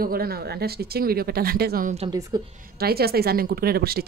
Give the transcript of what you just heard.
కూడా అంటే stitching video పెట్టాలంటే కొంచెం రిస్క్. ట్రై చేస్తా ఈసారి నేను కుట్టుకునేటప్పుడు స్టిచ్.